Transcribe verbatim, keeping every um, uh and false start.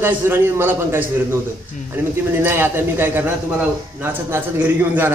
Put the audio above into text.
काय सुधार आणि मला पण काय सुधरत नव्हतं. आणि मग ती म्हणजे नाही, आता मी काय करणार, तुम्हाला नाचत नाचत घरी घेऊन जाणार.